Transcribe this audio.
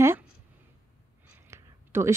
है। तो इस।